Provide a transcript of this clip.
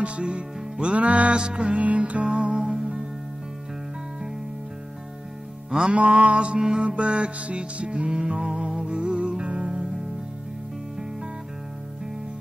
Seat with an ice cream cone. My ma's in the backseat sitting all alone.